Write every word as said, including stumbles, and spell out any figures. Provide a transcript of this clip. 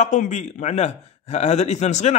أقوم بمعناه هذا الاثنان صغير.